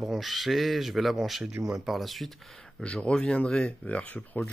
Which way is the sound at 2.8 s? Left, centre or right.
Centre.